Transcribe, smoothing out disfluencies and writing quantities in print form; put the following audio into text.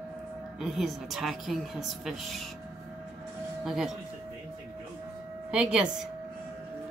And he's attacking his fish. Look at. Hey, guess.